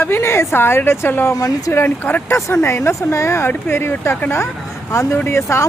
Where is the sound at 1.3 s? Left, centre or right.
Left.